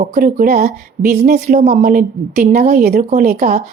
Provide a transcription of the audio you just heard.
ఒక్కరు కూడా బిజినెస్లో మమ్మల్ని తిన్నగా ఎదుర్కోలేక.